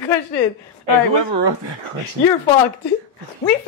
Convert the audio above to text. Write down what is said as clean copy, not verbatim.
Question. Hey, whoever wrote that question. You're fucked. We